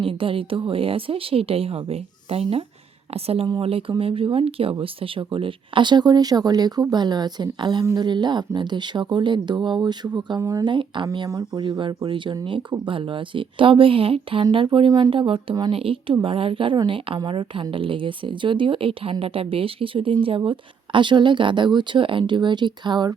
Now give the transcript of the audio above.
নির্ধারিত হয়ে আছে সেইটাই হবে, তাই না? আসসালামু আলাইকুম এভরিওয়ান, কি অবস্থা সকলের? আশা করি সকলে খুব ভালো আছেন। আলহামদুলিল্লাহ, আপনাদের সকলের দোয়া ও শুভকামনায় আমি আমার পরিবার পরিজন নিয়ে খুব ভালো আছি। তবে হ্যাঁ, ঠান্ডার পরিমাণটা বর্তমানে একটু বাড়ার কারণে আমারও ঠান্ডা লেগেছে। যদিও এই ঠান্ডাটা বেশ কিছুদিন যাবৎ আসলে গাদাগুচ্ছ অ্যান্টিবায়োটিক খাওয়ার।